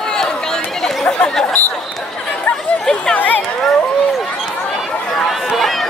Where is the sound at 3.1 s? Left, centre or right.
Left.